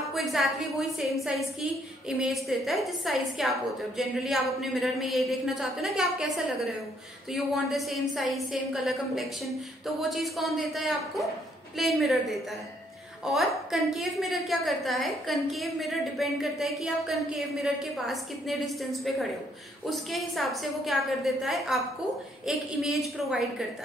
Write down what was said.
आपको एग्जैक्टली वही same size की इमेज देता है जिस साइज के आप होते हो। जनरली आप अपने मिरर में ये देखना चाहते हो ना कि आप कैसा लग रहे हो, तो you want the same size, same colour complexion, तो वो चीज कौन देता है आपको? प्लेन मिरर देता है। और कनकेव मिरर क्या करता है? Concave mirror depend करता है कि आप कनकेव मिरर के पास कितने डिस्टेंस पे खड़े हो, उसके हिसाब से वो क्या कर देता है, आपको एक इमेज प्रोवाइड करता है।